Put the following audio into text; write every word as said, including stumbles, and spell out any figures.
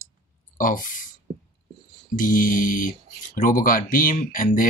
of the RoboGuard beam, and there.